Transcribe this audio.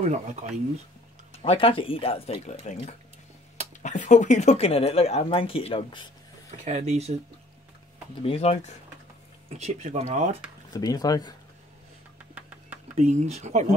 Probably not like Heinz. I can't eat that steak, I think. I thought we were looking at it, look how manky it looks. Okay, these are... The beans like? The chips have gone hard. The beans like? Beans. Quite